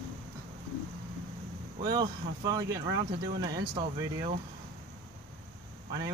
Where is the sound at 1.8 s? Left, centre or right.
Centre.